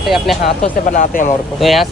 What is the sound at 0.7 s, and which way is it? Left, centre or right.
Speech, left.